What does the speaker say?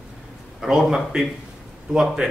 Roadmap tuotteen.